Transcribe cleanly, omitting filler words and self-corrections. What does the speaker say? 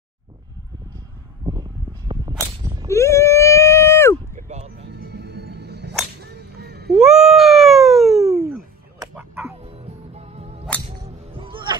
Woo! Woo!